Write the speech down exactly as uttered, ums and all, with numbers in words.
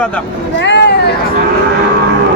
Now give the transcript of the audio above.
দাম।